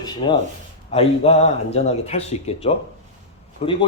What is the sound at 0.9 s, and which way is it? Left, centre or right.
Speech, left.